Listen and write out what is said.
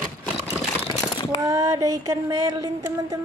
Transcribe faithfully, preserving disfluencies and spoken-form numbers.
Wah, ada ikan merlin teman-teman.